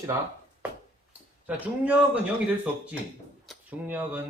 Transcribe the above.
자, 중력은 0이 될 수 없지. 중력은